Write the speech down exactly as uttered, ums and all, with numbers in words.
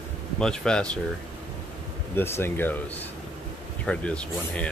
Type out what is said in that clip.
Much faster this thing goes. Try to do this one hand.